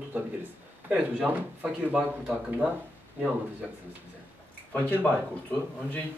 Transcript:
Tutabiliriz. Evet hocam, Fakir Baykurt hakkında ne anlatacaksınız bize? Fakir Baykurt'u öncelikle